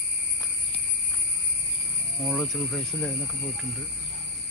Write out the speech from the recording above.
മുകളിൽ 3 ഫേസ് ലൈനൊക്കെ പോയിട്ടുണ്ട്.